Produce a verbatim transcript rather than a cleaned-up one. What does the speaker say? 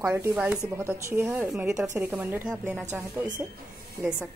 Quality wise बहुत अच्छी है, मेरी तरफ से रिकमेंडेड है, आप लेना चाहें तो इसे ले सकते।